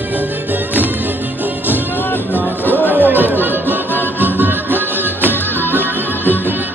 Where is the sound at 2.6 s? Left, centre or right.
Right.